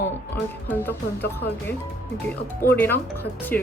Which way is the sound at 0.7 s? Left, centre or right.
Centre.